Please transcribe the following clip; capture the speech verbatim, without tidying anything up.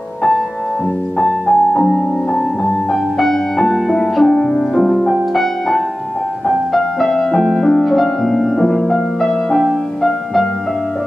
(no speech)